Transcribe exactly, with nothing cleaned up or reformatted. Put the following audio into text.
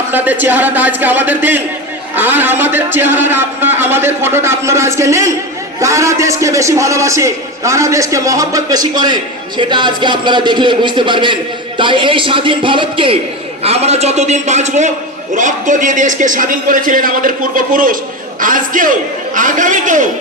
আপনাদের চেহারাটা আজকে আমাদের দিন, আর আমাদের চেহারার আপনার আমাদের ফটোটা আপনারা আজকে নিন। কারা দেশকে বেশি ভালোবাসে, কারা দেশকে মহব্বত বেশি করে, সেটা আজকে আপনারা দেখলে বুঝতে পারবেন। তাই এই স্বাধীন ভারতকে আমরা যতদিন বাঁচবো, রক্ত দিয়ে দেশকে স্বাধীন করেছিলেন আমাদের পূর্বপুরুষ, আজকেও আগামীতেও।